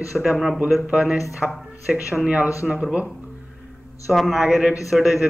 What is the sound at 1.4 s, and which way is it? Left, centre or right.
Speech, centre.